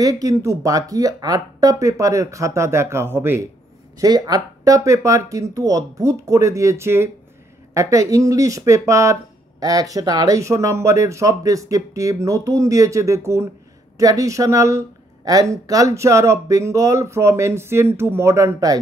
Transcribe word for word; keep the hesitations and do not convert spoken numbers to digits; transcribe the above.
কিন্তু বাকি আটটা পেপারের খাতা দেখা হবে। সেই আটটা পেপার কিন্তু অদ্ভুত করে দিয়েছে। একটা ইংলিশ পেপার এক, সেটা আড়াইশো নম্বরের, সব ডেসক্রিপটিভ। নতুন দিয়েছে দেখুন, Traditional and Culture of Bengal from Ancient to Modern Time।